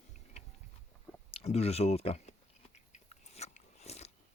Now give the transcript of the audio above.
Дуже солодка.